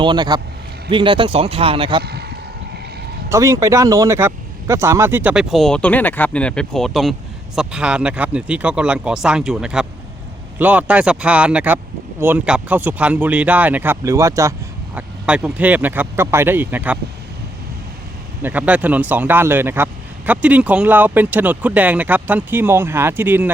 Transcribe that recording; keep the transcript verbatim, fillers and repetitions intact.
โน้นนะครับ วิ่งได้ทั้งสองทางนะครับ ถ้าวิ่งไปด้านโน้นนะครับ ก็สามารถที่จะไปโผล่ตรงนี้นะครับเนี่ยไปโผล่ตรงสะพานนะครับเนี่ยที่เขากำลังก่อสร้างอยู่นะครับ ลอดใต้สะพานนะครับ วนกลับเข้าสุพรรณบุรีได้นะครับ หรือว่าจะ ไปกรุงเทพนะครับ ก็ไปได้อีกนะครับ นะครับ ได้ถนนสองด้านเลยนะครับ ครับที่ดินของเราเป็นโฉนดคุดแดงนะครับ ท่านที่มองหาที่ดิน